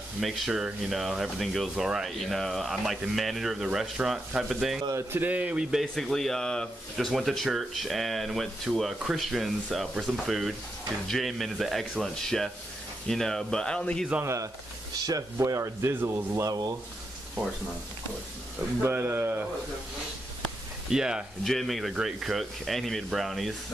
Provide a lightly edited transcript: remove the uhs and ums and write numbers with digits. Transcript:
Make sure, you know, everything goes all right. You know, I'm like the manager of the restaurant type of thing. Today we basically just went to church and went to Christian's for some food, because Jayman is an excellent chef, you know, but I don't think he's on a Chef Boyardizzle's level. Of course not, of course not. But yeah, Jayman is a great cook, and he made brownies.